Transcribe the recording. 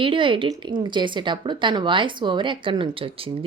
Video editing చేసేటప్పుడు తన voice over ఎక్కడి నుంచి వచ్చింది?